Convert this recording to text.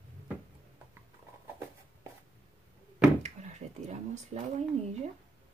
Ahora retiramos la vainilla.